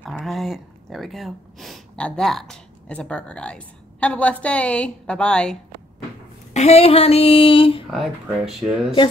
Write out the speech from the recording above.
All right, there we go. Now that is a burger, guys. Have a blessed day. Bye-bye. Hey, honey. Hi, precious. Guess